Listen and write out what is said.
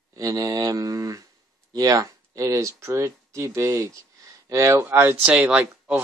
And yeah, it is pretty big. I'd say like